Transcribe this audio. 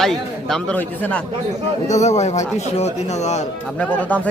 ভাই, দাম দর হইতেছে না? হইতেছে ভাই, 3500, 3000। আপনি কত দাম?